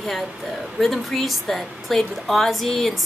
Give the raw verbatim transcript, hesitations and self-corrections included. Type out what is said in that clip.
Had the Rhythm Priest that played with Ozzy and.